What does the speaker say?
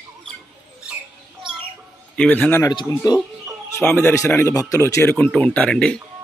ఈ విధంగా నడుచుకుంటూ స్వామి దర్శనానికి భక్తులు చేరుకుంటూ ఉంటారండి.